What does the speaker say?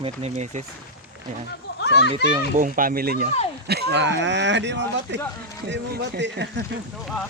Met ni Mrs. Ayan. So andito yung buong family niya. Ah, di mo bati. Di mo bati.